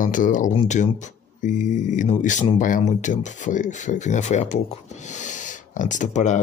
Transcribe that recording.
Algum tempo, e isso não vai há muito tempo, ainda foi há pouco, antes da paragem.